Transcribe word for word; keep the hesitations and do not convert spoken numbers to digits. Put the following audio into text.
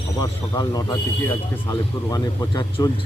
আবার সকাল নটা থেকে আজকে সালেপুর ওয়ানে প্রচার চলছে।